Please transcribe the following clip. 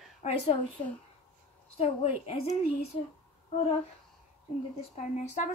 Alright, so wait, isn't he so? Hold up. I'm gonna get this Spider-Man. Stop.